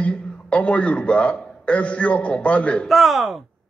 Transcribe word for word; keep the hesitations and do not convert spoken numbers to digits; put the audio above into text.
Ọmọ Yorùbá, ẹ fi ọkàn balẹ̀. Tọ́.